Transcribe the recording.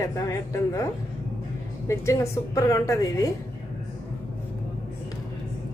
చేద్దాం ఎట్టుందో. నిజంగా సూపర్గా ఉంటుంది ఇది.